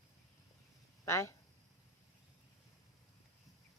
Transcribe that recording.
ไป